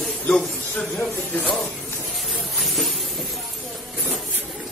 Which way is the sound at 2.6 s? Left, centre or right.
Centre.